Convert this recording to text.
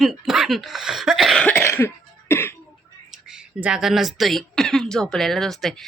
पण जागा नसतोय, झोपलेलाच असतोय.